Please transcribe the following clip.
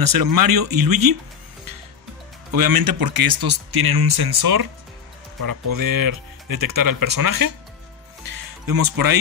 A ser Mario y Luigi. Obviamente porque estos tienen un sensor para poder detectar al personaje. Vemos por ahí.